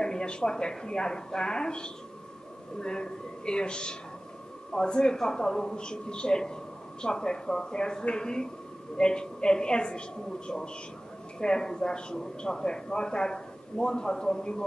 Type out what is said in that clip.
Személyes Patek kiállítást, és az ő katalógusuk is egy csapekkal kezdődik, egy ezüst kulcsos felhúzású csapekkal, tehát mondhatom nyugodtan,